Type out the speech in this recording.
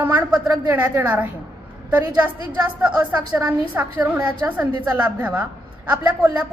प्रमाणपत्रक देण्यात येणार आहे. तरी जास्तीत जास्त असाक्षरांनी साक्षर होण्याच्या संधीचा लाभ घ्यावा. आपल्या कोल्हापूर.